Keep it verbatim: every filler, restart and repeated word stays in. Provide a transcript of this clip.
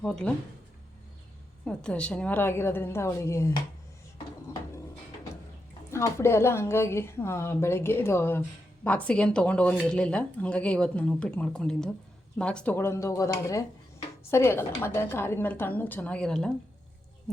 ಹೋದ್ಲು. ಇವತ್ತು ಶನಿವಾರ ಆಗಿರೋದ್ರಿಂದ ಅವಳಿಗೆ ಹಾಫ್ ಡೇ ಅಲ್ಲ, ಹಾಗಾಗಿ ಬೆಳಗ್ಗೆ ಇದು ಬಾಕ್ಸಿಗೇನು ತೊಗೊಂಡು ಹೋಗಂಗಿರಲಿಲ್ಲ. ಹಾಗಾಗಿ ಇವತ್ತು ನಾನು ಉಪ್ಪಿಟ್ಟು ಮಾಡ್ಕೊಂಡಿದ್ದು. ಬಾಕ್ಸ್ ತೊಗೊಂಡು ಹೋಗೋದಾದರೆ ಸರಿಯಾಗಲ್ಲ, ಮಧ್ಯಾಹ್ನಕ್ಕೆ ಆರಿದ ಮೇಲೆ ತಣ್ಣಗೆ ಚೆನ್ನಾಗಿರಲ್ಲ.